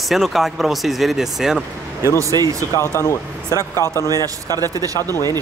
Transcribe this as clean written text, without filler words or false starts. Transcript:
Descendo o carro aqui pra vocês verem descendo. Eu não sei se o carro tá no... Será que o carro tá no N? Acho que os caras devem ter deixado no N.